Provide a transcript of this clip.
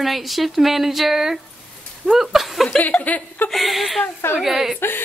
Night shift manager. Woo! Okay.